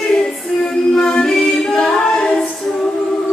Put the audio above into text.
Manifesto.